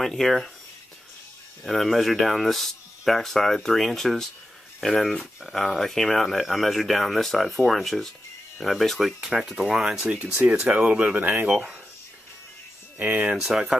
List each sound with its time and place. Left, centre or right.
0.0 s speech: centre
1.6 s speech: centre
9.3 s speech: centre
10.0 s speech: right
11.1 s speech: right
13.0 s speech: right
13.3 s speech: centre